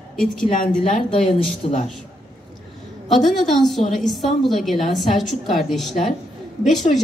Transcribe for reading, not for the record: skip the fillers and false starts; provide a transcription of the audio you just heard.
Etkilendiler, dayanıştılar. Adana'dan sonra İstanbul'a gelen Selçuk kardeşler 5 Ocak